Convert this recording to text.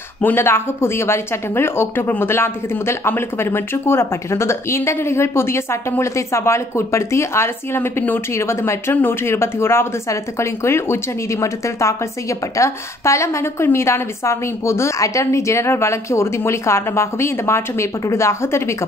முன்னதாக புதிய வரி சட்டங்கள் அக்டோபர் 1ஆம் தேதி முதல் அமலுக்கு வரும் என்று கூறப்பட்டிருந்தது. இந்த நிலையில் புதிய சட்டமூலத்தை சவாலுக்கு உட்படுத்தி அரசியலமைப்பின் 120 மற்றும் 121வது சரத்துக்களின் கீழ் உச்ச நீதிமன்றத்தில் தாக்கல் செய்யப்பட்ட பல மனுக்கள் மீதான விசாரணையின் போது அட்டர்னி ஜெனரல் வழங்கிய உறுதிமொழி காரணமாகவே இந்த மாற்றம் ஏற்பட்டுள்ளதாக தெரிவிக்கப்பட்டது.